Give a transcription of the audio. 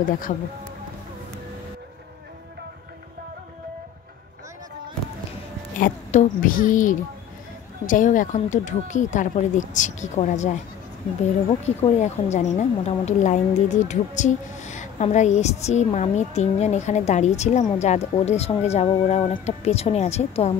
দেখাবো। এত ভিড়। যাই হোক, এখন তো ঢুকি, তারপরে দেখছি কি করা যায়। বেরোবো কি করে এখন জানি না। মোটামুটি লাইন দিয়ে দিয়ে ঢুকছি। আমরা এসছি, মামি তিনজন এখানে দাঁড়িয়েছিলাম, ওদের সঙ্গে যাব, ওরা অনেকটা পেছনে আছে, তো।